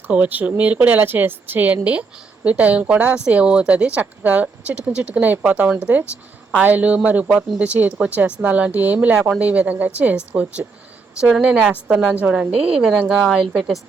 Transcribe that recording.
చేసుకోవచ్చు. మీరు కూడా ఇలా చేయండి. మీ టైం కూడా సేవ్ అవుతుంది. చక్కగా చిటుకుని చిటుకుని అయిపోతూ ఉంటుంది. ఆయిల్ మరిగిపోతుంది, చేతికి వచ్చేస్తుంది. అలాంటివి ఏమి లేకుండా ఈ విధంగా చేసుకోవచ్చు. చూడండి, నేను వేస్తున్నాను చూడండి. ఈ విధంగా ఆయిల్ పెట్టేసి.